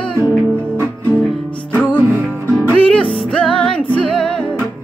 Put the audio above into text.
Струны, перестаньте.